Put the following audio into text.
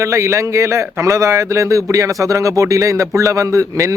இலங்கையில் தமிழதாயத்திலேருந்து இப்படியான சதுரங்க போட்டியில் இந்த புள்ள வந்து.